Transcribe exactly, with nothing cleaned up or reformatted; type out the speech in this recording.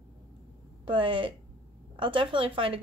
But I'll definitely find a